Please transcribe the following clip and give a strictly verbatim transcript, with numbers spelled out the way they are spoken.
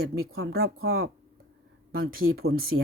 ยดมีความรอบคอบ บางทีผลเสีย